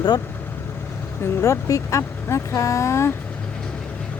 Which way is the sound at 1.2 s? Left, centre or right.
Left.